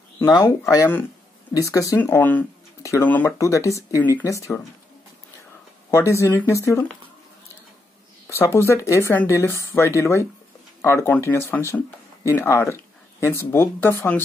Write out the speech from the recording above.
Now I am discussing on theorem number 2, that is uniqueness theorem. What is uniqueness theorem? Suppose that f and del f by del y are continuous function in R, hence both the